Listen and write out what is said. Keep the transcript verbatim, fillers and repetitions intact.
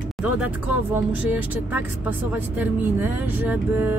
Dodatkowo muszę jeszcze tak spasować terminy, żeby